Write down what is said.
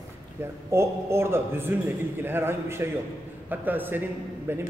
Yani orada hüzünle ilgili herhangi bir şey yok. Hatta senin benim